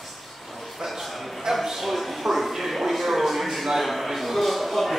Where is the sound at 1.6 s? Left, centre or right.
Centre.